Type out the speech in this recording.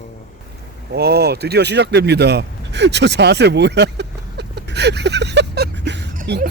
드디어 시작됩니다. 저 자세 뭐야?